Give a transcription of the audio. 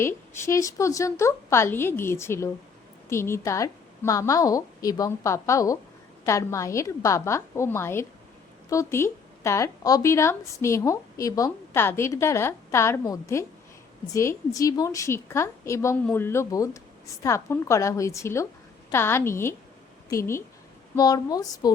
শেষ পর্যন্ত পালিয়ে গিয়েছিল। তিনি তার মামাও এবং পাপাও, তার মায়ের বাবা ও মায়ের প্রতি তার অবিরাম স্নেহ এবং তাদের দ্বারা তার মধ্যে যে জীবন শিক্ষা এবং মূল্যবোধ স্থাপন করা হয়েছিল তা নিয়ে তিনি মর্মস্পর্শী।